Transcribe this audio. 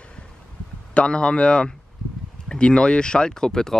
Dann haben wir die neue Schaltgruppe drauf.